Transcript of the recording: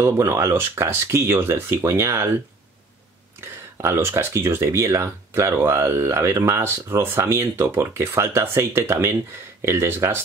Bueno, a los casquillos del cigüeñal, a los casquillos de biela. Claro, al haber más rozamiento porque falta aceite, también el desgaste.